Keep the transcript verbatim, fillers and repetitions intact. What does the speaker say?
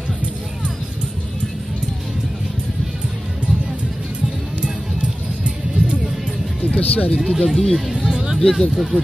Только шарик туда дует, ветер какой-то.